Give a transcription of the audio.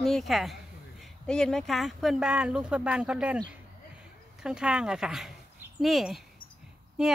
นี่ค่ะ ได้ยินไหมคะ เพื่อนบ้านลูกเพื่อนบ้านเขาเล่น ข้างๆอะค่ะ นี่